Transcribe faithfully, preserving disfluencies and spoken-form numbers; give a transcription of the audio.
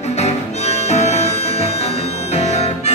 (no speech)